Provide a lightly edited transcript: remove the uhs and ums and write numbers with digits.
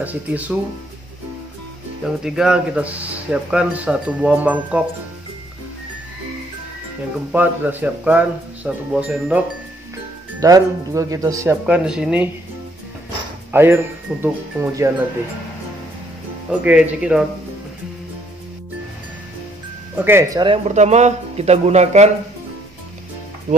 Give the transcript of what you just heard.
Kasih tisu. Yang ketiga, kita siapkan satu buah mangkok. Yang keempat, kita siapkan satu buah sendok. Dan juga kita siapkan di sini air untuk pengujian nanti. Oke, check it out. Oke, cara yang pertama kita gunakan dua.